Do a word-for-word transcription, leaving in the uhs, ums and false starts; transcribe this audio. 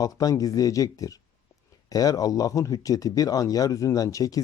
Halktan gizleyecektir. Eğer Allah'ın hücceti bir an yeryüzünden çekilse.